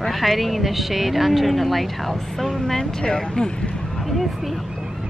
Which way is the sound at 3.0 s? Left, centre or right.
Left.